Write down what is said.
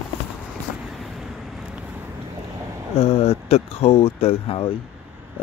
ទឹកហូរទៅហើយ។